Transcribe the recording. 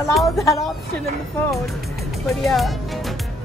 Allow that option in the phone. But yeah.